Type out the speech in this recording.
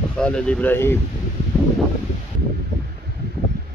خالد إبراهيم.